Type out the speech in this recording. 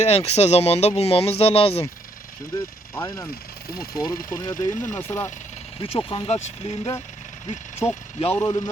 En kısa zamanda bulmamız da lazım. Şimdi aynen Umut, doğru bir konuya değindin. Mesela birçok kangal çiftliğinde birçok yavru ölümleri.